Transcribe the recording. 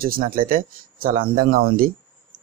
చూసినట్లయితే చాలా అందంగా ఉంది.